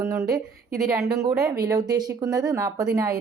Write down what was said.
ഇത് രണ്ടും കൂടെ വില ഉദ്ദേശിക്കുന്നത് 40,000.